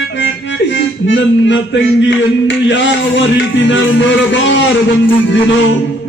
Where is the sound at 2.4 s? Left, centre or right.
Left.